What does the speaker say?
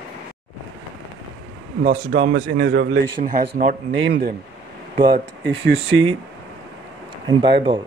Nostradamus in his revelation has not named him, but if you see in Bible,